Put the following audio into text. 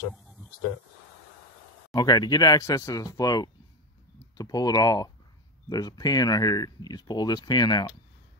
Show me the next step. Okay, to get access to the float, to pull it off, there's a pin right here. You just pull this pin out.